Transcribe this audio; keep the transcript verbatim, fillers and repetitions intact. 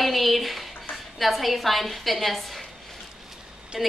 You need. That's how you find fitness.